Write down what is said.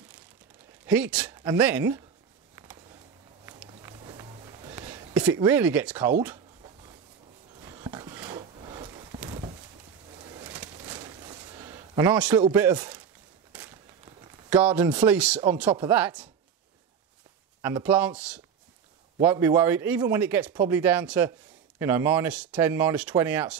Heat, and then if it really gets cold, a nice little bit of garden fleece on top of that, and the plants won't be worried, even when it gets probably down to, you know, minus 10, minus 20 outside.